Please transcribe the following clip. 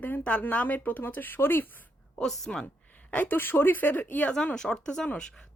দেখেন তার নামের প্রথম হচ্ছে শরীফ ওসমান। এই তো শরীফের ইয়া জানোস, অর্থ জানোস?